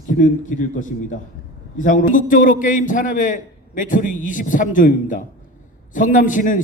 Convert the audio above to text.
지키는 길일 것입니다. 이상으로 전국적으로 게임 산업의 매출이 23조입니다. 성남시는